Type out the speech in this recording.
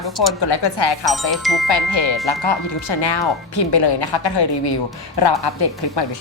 ทุกคนกดไลค์กดแชร์ข่าว Facebook Fanpage แล้วก็ YouTube Channel พิมพ์ไปเลยนะคะกระเทยรีวิว เราอัปเดตคลิปใหม่